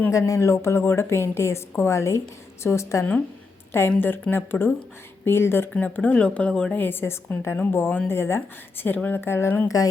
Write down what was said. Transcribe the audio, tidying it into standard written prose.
ఇంకా నేను లోపల కూడా పెయింట్ వేసుకోవాలి, చూస్తాను. టైం దొరికినప్పుడు, వీలు దొరికినప్పుడు లోపల కూడా వేసేసుకుంటాను. బాగుంది కదా సిల్వర్ కలర్. ఇంకా.